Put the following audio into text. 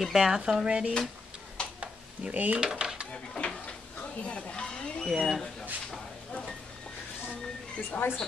You bath already? You ate? He got a bath already? Yeah. His eyes have